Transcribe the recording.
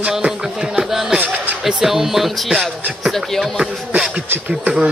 Mano, não tem nada não. Esse é o mano Thiago, esse daqui é o mano João.